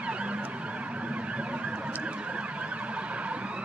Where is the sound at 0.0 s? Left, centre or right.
Right.